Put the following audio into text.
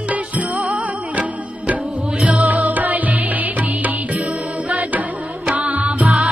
ભૂલશો નહીં. ભૂલો ભલે બીજું બધું, મા.